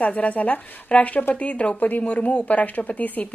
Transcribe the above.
साजरा झाला. राष्ट्रपती द्रौपदी मुर्मू, उपराष्ट्रपती सी.